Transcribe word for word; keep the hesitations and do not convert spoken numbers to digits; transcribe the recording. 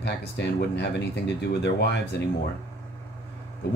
Pakistan wouldn't have anything to do with their wives anymore. The